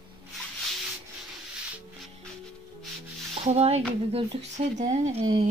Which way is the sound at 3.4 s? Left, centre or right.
Right.